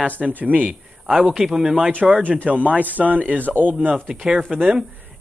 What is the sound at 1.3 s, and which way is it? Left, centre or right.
Speech, centre.